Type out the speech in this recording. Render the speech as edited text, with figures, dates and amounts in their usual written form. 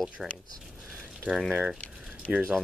Trains during their years on.